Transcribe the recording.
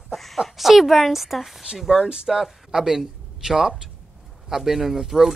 She burns stuff. She burns stuff. I've been chopped. I've been in the throat.